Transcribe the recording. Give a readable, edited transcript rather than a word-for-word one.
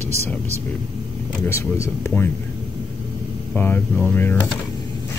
Just happens to be, I guess, what is it, 0.5 millimeter.